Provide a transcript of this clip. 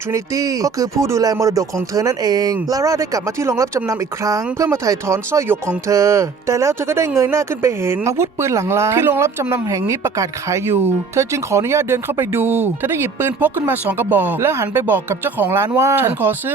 ทรินิตี้ก็คือผู้ดูแลมรดกของเธอนั่นเอง ลาร่าได้กลับมาที่โรงรับจำนำอีกครั้ง เพื่อมาไถ่ถอนสร้อยหยกของเธอ แต่แล้วเธอก็ได้เงยหน้าขึ้นไปเห็นอาวุธปืนหลังร้านที่โรงรับจำนำแห่งนี้ประกาศขายอยู่ เธอจึงขออนุญาตเดินเข้าไปดู เธอได้หยิบปืนพกขึ้นมาสองกระบอก แล้วหันไปบอกกับเจ้าของร้านว่า ฉันขอซื้อ